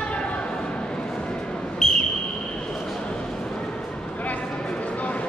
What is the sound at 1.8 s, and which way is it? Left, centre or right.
Whistle, centre.